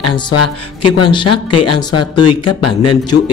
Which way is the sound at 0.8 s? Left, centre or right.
Centre.